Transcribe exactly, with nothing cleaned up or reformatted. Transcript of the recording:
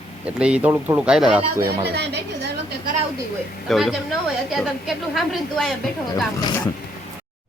એટલે એ થોડુંક થોડુંક આયલા રાખતું હોય અમારે. એટલે બેઠી દર વખતે કરાવતી હોય. જો, તમારે જેમ ન હોય. અત્યારે તમે કેટલું સાંભળીને તું અહીંયા બેઠો હો કામ કરવા.